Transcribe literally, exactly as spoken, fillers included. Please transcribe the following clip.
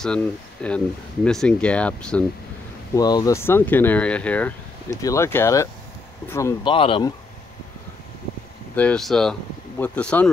And, and missing gaps, and well, the sunken area here, if you look at it from the bottom, there's uh, with the sun.